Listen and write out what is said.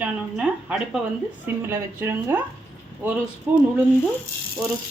ஆனோடனே அடுப்பை வந்து சிம்மில் வச்சுருங்க. ஒரு ஸ்பூன் உளுந்து, ஒரு